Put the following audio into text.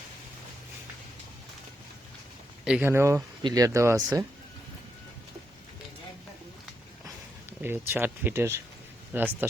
এখানেও পিলিয়ার দেওয়া আছে। এই হচ্ছে 8 ফিটের রাস্তা।